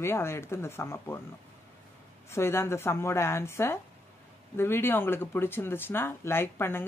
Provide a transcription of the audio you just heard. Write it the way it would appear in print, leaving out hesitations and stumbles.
அதை எடுத்து இந்த சம்மை போடணும். ஸோ இதான் இந்த சம்மோட ஆன்சர். இந்த வீடியோ உங்களுக்கு பிடிச்சிருந்துச்சுன்னா லைக் பண்ணுங்கள்.